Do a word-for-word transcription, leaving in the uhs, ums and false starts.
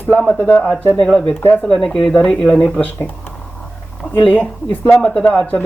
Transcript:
ಇಸ್ಲಾಂ ಮತದ ಆಚರಣೆಗಳ ವ್ಯತ್ಯಾಸಗಳನ್ನು ಕೇಳಿದ್ದಾರೆ ಏಳನೇ ಪ್ರಶ್ನೆ. ಇಲ್ಲಿ ಇಸ್ಲಾಂ ಮತದ ಆಚರಣೆ.